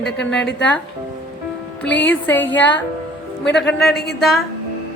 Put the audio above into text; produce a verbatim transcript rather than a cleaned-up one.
കണ്ണാടി താ പ്ലീസ്. സഹ്യ, ഉമ്മയുടെ കണ്ണാടി താ.